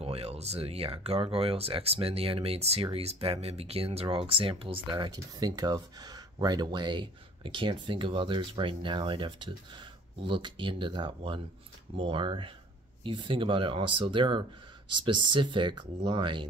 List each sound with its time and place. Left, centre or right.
0.0 s speech: right